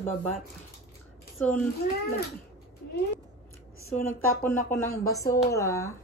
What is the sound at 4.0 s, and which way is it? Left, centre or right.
Speech, centre.